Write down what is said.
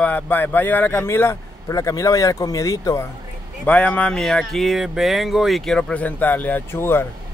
Va a llegar la Camila, pero la Camila va a llegar con miedito, va. Vaya, mami, aquí vengo y quiero presentarle a Sugar.